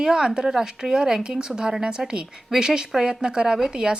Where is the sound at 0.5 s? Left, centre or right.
Centre.